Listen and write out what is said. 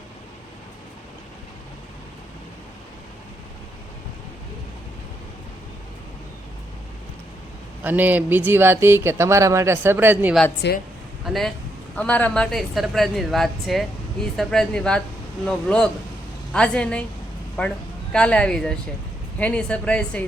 અને બીજી વાત એ કે તમારા માટે સરપ્રાઈઝની વાત છે અને અમારા માટે સરપ્રાઈઝની વાત છે. એ સરપ્રાઈઝની વાતનો વ્લોગ આજે નહીં પણ કાલે આવી જશે. એની સરપ્રાઈઝ છે.